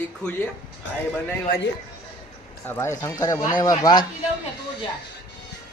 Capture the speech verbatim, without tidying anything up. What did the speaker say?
તીખું છે. આ એ બનાવ્યા છે. આ ભાઈ શંકરે બનાવ્યા ભાત. દઉં ને તો જા.